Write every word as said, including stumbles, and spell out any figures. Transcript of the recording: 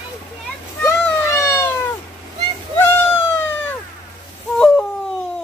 Yeah! Wow! Oh!